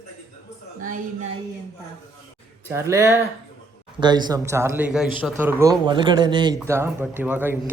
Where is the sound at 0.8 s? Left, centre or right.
Right.